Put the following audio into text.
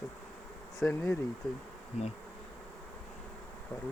Сильний рій той. Ну. Пару.